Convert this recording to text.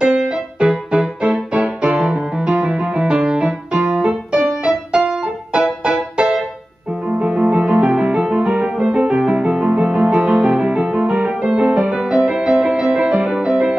(no speech)